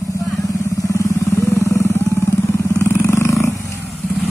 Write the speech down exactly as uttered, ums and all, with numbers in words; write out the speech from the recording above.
(no speech)